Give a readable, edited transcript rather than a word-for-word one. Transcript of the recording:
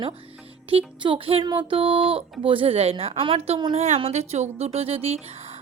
ঠিক চোখের মতো বোঝা যায় না। আমার তো মনে হয় আমাদের চোখ দুটো যদি